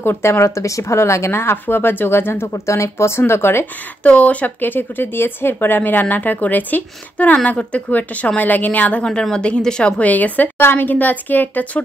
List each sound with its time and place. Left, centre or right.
0.0 s speech: left
4.0 s speech: left
4.6 s speech: left
8.4 s speech: left
9.0 s a woman's voice: centre
10.0 s speech: left
10.6 s speech: left